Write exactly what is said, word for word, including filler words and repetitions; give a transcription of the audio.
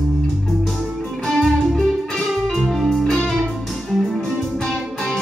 (no speech)